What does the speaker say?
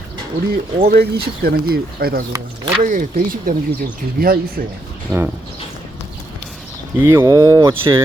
우리 520 되는 게 아니다, 그 500에 120 되는 게 지금 준비해 있어요. 2557.